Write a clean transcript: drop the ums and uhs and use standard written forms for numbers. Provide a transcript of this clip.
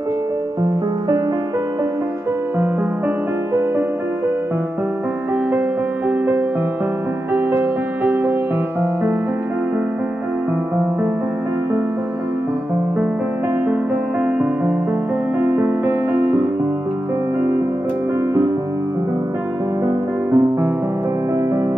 (no speech)